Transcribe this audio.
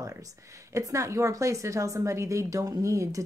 It's not your place to tell somebody they don't need to